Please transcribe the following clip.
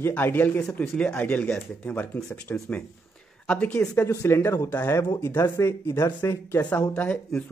ये ideal case है तो इसलिए आइडियल गैस लेते हैं वर्किंग सब्सटेंस में। अब देखिए इसका जो सिलेंडर होता है वो इधर से इधर से कैसा होता है,